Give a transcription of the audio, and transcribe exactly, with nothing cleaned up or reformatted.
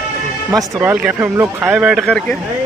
मस्त royal cafe हम लोग खाए बैठ करके।